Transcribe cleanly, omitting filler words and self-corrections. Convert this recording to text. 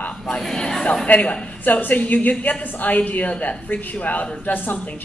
Right? So anyway, so you get this idea that freaks you out or does something.